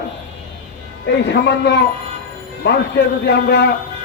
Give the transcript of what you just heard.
এই সামান্য মানুষকে যদি আমরা